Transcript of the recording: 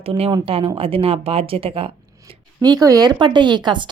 ఉంటాను. అది నా బాధ్యతగా. మీకు ఏర్పడ్డ ఈ కష్టం.